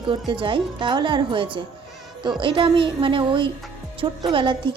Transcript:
করতে যাই তাহলে আর হয়েছে। তো এটা আমি মানে ওই ছোট্টবেলার থেকে।